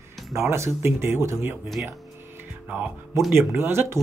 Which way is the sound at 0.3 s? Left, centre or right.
Right.